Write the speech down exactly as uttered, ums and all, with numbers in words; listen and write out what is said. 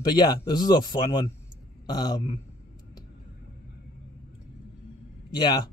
But yeah, this is a fun one. Um, yeah.